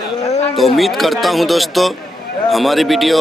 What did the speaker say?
तो उम्मीद करता हूं दोस्तों हमारी वीडियो।